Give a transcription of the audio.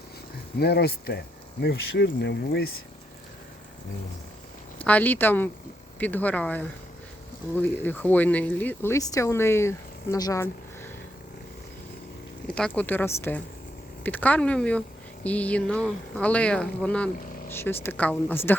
Не росте. Не вшир, не ввись. А літом підгорає хвойне листя у неї, на жаль. І так от і росте. Підкармлюємо її, ну, але вона щось така у нас. Да.